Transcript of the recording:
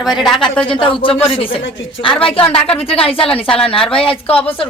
বাইরে ঢাকা পর্যন্ত উচ্চ করে দিছে। আর ভাই কেমন ঢাকার ভিতরে গাড়ি চালানি চালান। আর ভাই আজকে অবসর।